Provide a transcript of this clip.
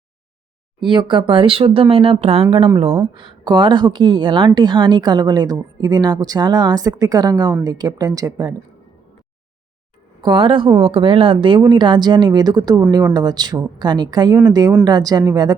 ఈ యొక్క పరిశుద్ధమైన ప్రాంగణంలో కోరహుకి ఎలాంటి హాని కలగలేదు. ఇది నాకు చాలా ఆసక్తికరంగా ఉంది, కెప్టెన్ చెప్పాడు. కోరహు ఒకవేళ దేవుని రాజ్యాన్ని వెదుకుతూ ఉండి ఉండవచ్చు, కానీ కయీను దేవుని రాజ్యాన్ని.